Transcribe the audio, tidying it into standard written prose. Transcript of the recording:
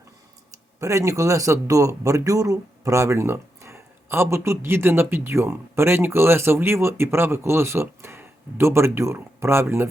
Передні колеса до бордюру, правильно. Або тут їде на підйом. Передні колеса вліво і праве колесо до бордюру. Правильна.